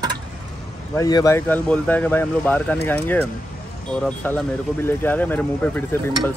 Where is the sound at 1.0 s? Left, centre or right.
Centre.